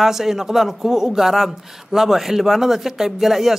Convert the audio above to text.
Ay noqdaan kuwo u gaaraan. Labo, xildhibaanada ka qaybgala ayaa.